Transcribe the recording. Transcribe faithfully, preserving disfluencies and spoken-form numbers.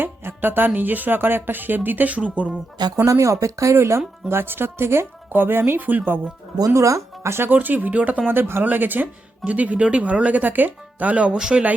একটা তার নিজস্ব আকারে একটা শেপ দিতে শুরু করব। এখন আমি অপেক্ষায় রইলাম গাছটার থেকে কবে আমি ফুল পাবো। বন্ধুরা, আশা করছি ভিডিওটা তোমাদের ভালো লেগেছে। যদি ভিডিওটি ভালো লেগে থাকে তাহলে অবশ্যই লাইক।